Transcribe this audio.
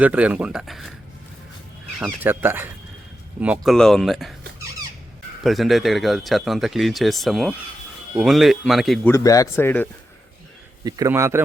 Tree అనుకుంటా, అంత చెత్త మొక్కల్లో ఉంది. ప్రజెంట్ అయితే ఇక్కడ చెత్త అంతా క్లీన్ చేస్తాము. ఓన్లీ మనకి గుడి బ్యాక్ సైడ్ ఇక్కడ మాత్రమే.